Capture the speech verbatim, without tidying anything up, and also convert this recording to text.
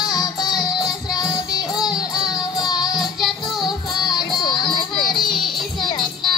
Belas Rabiul Awal jatuh pada hari Isnin.